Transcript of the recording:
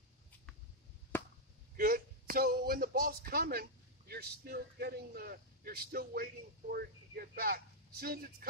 Good. So when the ball's coming, you're still waiting for it to get back. As soon as it's